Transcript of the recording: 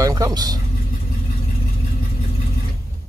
Time comes.